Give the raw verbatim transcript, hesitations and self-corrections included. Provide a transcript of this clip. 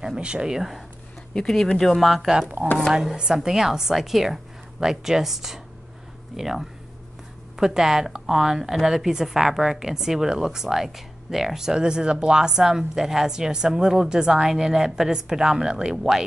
Let me show you. You could even do a mock-up on something else, like here, like just, you know, put that on another piece of fabric and see what it looks like there. So this is a blossom that has, you know, some little design in it, but it's predominantly white.